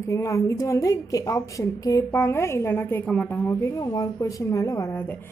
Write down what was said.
ஓகேங்களா? இது வந்து ஆப்ஷன் கேட்பாங்க, இல்லைன்னா கேட்க மாட்டாங்க. ஓகேங்களா? ஒரு கொஷின் மேலே வராது.